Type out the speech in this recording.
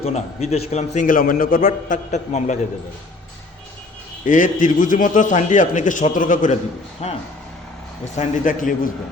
না, বিদেশ গেলাম সিঙ্গেল অমান্য করবার টাক টাক মামলা খেয়ে যাবে। এ ত্রিভুজের মতো সাইনটি আপনাকে সতর্ক করে দিবে। হ্যাঁ, ওই সাইনটি দেখলে বুঝবেন।